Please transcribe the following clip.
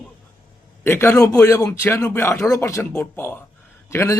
91 এবং 96 18% ভোট পাওয়া, যেখানে।